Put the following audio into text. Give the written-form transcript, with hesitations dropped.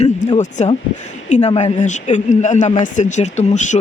WhatsApp і на месенджер, тому що.